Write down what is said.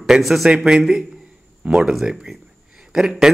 Tenses అయిపోయింది, models అయిపోయింది. కానీ.